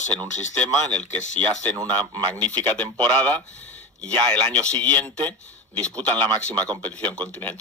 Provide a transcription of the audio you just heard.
En un sistema en el que si hacen una magnífica temporada, ya el año siguiente disputan la máxima competición continental.